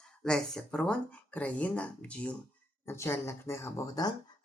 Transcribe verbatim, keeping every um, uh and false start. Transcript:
Леся Пронь "Країна бджіл". Навчальна книга "Богдан".